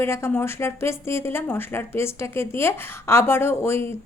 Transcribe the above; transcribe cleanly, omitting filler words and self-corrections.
রাখা মশলার পেস্ট দিয়ে দিলাম। মশলার পেস্টটাকে দিয়ে আবারও ওই